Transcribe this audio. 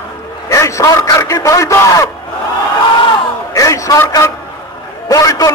এই সরকার কি বৈধ? এই সরকার বৈধ।